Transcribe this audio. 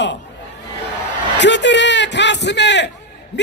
그들의 가슴에.